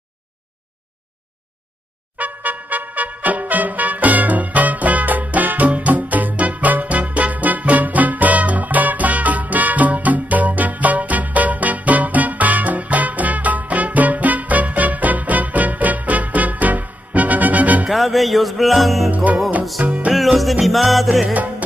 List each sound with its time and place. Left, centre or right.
2.1 s music: right
17.8 s music: centre
19.0 s music: right
20.6 s music: centre
21.3 s music: right